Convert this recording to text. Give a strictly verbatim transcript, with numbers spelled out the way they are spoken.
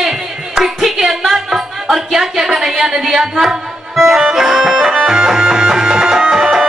चिट्ठी के अंदर और क्या क्या कन्हैया ने दिया था। क्या क्या?